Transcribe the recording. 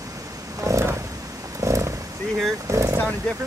See here, it's sounding different.